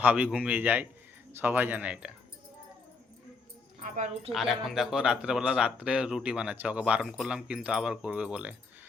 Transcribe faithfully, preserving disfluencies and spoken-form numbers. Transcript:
ভাবি ঘুমিয়ে যায়, সবাই জানে এটা। আবার উঠে আর এখন দেখো রাত্রেবেলা রাত্রে রুটি বানাচ্ছে, ওকে বারণ করলাম কিন্তু আবার করবে বলে।